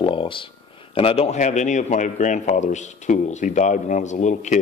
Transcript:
Loss. And I don't have any of my grandfather's tools. He died when I was a little kid.